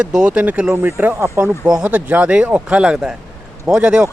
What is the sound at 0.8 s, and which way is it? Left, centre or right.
Speech, right.